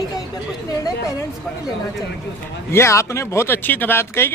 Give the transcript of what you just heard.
कहीं पे कुछ निर्णय पेरेंट्स को भी लेना चाहिए। ये आपने बहुत अच्छी बात कही।